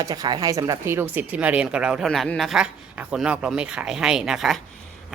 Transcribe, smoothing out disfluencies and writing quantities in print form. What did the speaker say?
จะขายให้สำหรับที่ลูกศิษย์ที่มาเรียนกับเราเท่านั้นนะคะคนนอกเราไม่ขายให้นะคะ